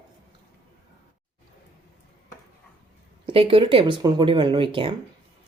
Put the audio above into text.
ഇതിലേക്ക് 1 table spoon കൂടി വെള്ളം ഒഴിക്കാം.